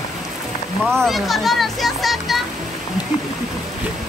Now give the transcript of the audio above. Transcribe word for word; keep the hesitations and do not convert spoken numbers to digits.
Madre mía. Cinco dólares, ¿sí aceptan?